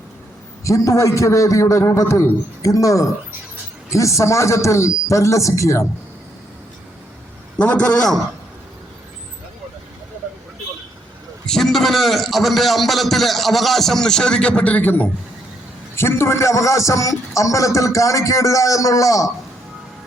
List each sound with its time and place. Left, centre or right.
0.6 s a man's voice: left
7.6 s a man's voice: centre
11.4 s a man's voice: centre; by 19.3 s left